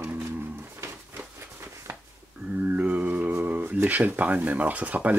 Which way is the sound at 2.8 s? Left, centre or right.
Right.